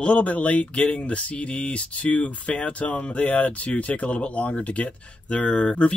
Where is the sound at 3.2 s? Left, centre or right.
Left.